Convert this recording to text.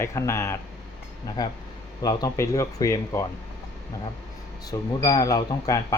ขนาด นะครับ เราต้องไปเลือกเฟรมก่อน นะครับ สมมุติว่าเราต้องการปัก